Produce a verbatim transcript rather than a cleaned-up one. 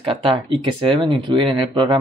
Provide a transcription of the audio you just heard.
Qatar y que se deben incluir en el programa.